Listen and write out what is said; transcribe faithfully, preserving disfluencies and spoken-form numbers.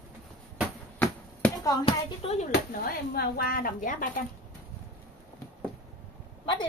Em còn hai chiếc túi du lịch nữa, em qua đồng giá ba trăm.